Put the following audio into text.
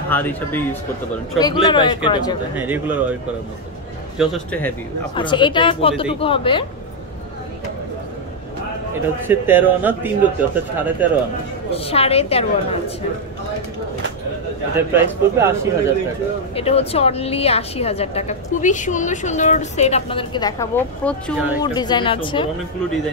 হার হিসাবে ইউজ করতে পারেন, সবগুলোই 22 ক্যারেটের মধ্যে। হ্যাঁ, রেগুলার ওয়্যার করার মতো, যথেষ্ট হেভি। আচ্ছা, এটা কতটুকু হবে? এটা হচ্ছে 13 আনা 3 রত্তি, অর্থাৎ 13.5 আনা। 13.5 আনা। আচ্ছা, এটার প্রাইস পড়বে 80,000 টাকা। এটা হচ্ছে অনলি 80,000 টাকা। খুবই সুন্দর সুন্দর সেট আপনাদেরকে দেখাবো, প্রচুর ডিজাইন আছে, অনেকগুলো ডিজাইন।